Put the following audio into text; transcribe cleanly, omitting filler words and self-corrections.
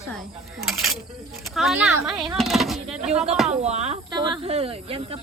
ใส่ เขาหน้ามาให้เฮาอย่างดีได้ อยู่กับผัวโคตรเธอยังกับ